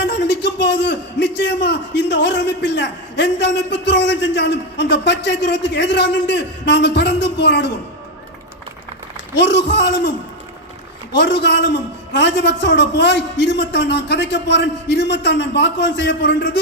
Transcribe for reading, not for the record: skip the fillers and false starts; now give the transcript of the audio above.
நாங்கள் நிற்கும் போது நிச்சயமா இந்த ஒரு அமைப்பு இல்லை, எந்த அமைப்பு துரோகம் செஞ்சாலும் அந்த பச்சை துரோகத்துக்கு எதிராக நின்று நாங்கள் தொடர்ந்து போராடுவோம். ஒரு காலமும் ராஜபக்சோட போய் இருமத்தான் நான் கதைக்க போறேன், இருமத்தான் நான் வாக்குவாதம் செய்ய போறேன்றது.